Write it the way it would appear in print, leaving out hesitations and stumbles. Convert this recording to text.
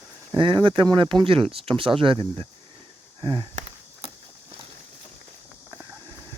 이런 것 때문에 봉지를 좀 싸줘야 됩니다. 예.